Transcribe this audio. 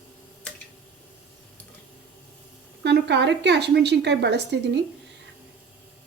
ನಾನು ಖಾರಕ್ಕೆ ಹಸಿಮೆಣ್ಸಿನ್ಕಾಯಿ ಬಳಸ್ತಿದ್ದೀನಿ.